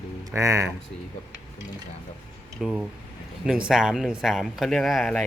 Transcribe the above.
ดู สองสีครับเป็น13ครับ ดู13 13เขาเรียกว่าอะไร